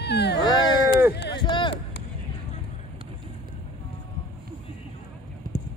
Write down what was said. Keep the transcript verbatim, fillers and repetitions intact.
はい。